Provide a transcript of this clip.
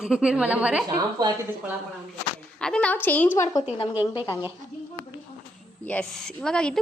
ನಿರ್ಮಲ ಮರೆ. ಶಾಂಪು ಹಾಕಿದ್ದಕ್ಕೆ ಪಳ ಪಳ ಅಂತ. ಅದು ನಾವು ಚೇಂಜ್ ಮಾಡ್ಕೋತೀವಿ, ನಮ್ಗೆ ಹೆಂಗೆ ಬೇಕು ಹಂಗೆ. ಎಸ್, ಇವಾಗ ಇದು.